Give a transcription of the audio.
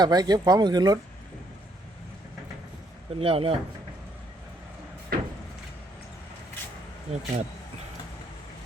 ไปเก็บของมาขึ้นรถ ขึ้นแล้วแล้ว บรรยากาศ